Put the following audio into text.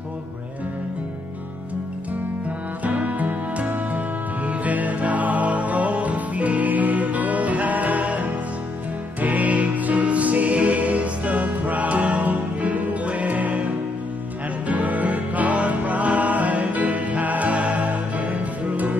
For bread. Even our own feeble hands ache to seize the crown you wear and work our private habit through.